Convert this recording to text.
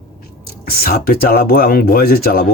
সাপে চালাবো এবং ভয়েসে চালাবো।